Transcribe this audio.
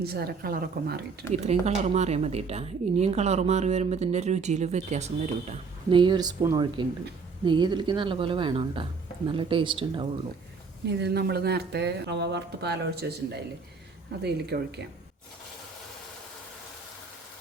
പഞ്ചസാര കളറൊക്കെ മാറിയിട്ടുണ്ട്. ഇത്രയും കളർ മാറിയാൽ മതി കേട്ടാ. ഇനിയും കളർ മാറി വരുമ്പോൾ ഇതിന്റെ രുചിയിൽ വ്യത്യാസം വരും കേട്ടോ. നെയ്യ് ഒരു സ്പൂൺ ഒഴിക്കുന്നുണ്ട്. നെയ്യ് ഇതിലേക്ക് നല്ലപോലെ വേണം കേട്ടോ, നല്ല ടേസ്റ്റ് ഉണ്ടാവുള്ളൂ. ഇനി ഇതിൽ നമ്മൾ നേരത്തെ റവ വറുത്ത് പാലൊഴിച്ച് വെച്ചിട്ടുണ്ടായില്ലേ, അത് ഇതിലേക്ക് ഒഴിക്കാം.